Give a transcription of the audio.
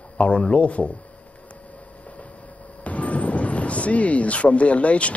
are unlawful. Scenes from the alleged